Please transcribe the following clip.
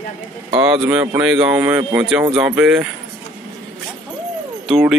आज मैं अपने गांव में पहुंचा हूं जहां पे तूड़ी।